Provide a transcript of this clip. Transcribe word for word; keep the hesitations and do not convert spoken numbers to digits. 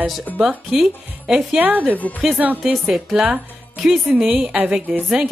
Borky est fier de vous présenter ses plats cuisinés avec des ingrédients.